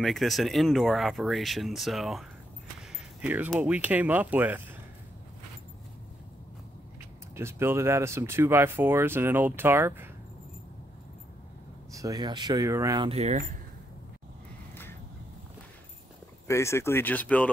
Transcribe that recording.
Make this an indoor operation, so here's what we came up with. Just build it out of some 2x4s and an old tarp. So here, I'll show you around here. Basically just build